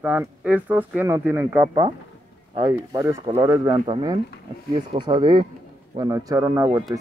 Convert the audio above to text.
Están estos que no tienen capa. Hay varios colores, vean también. Aquí es cosa de, bueno, echar una vueltecita.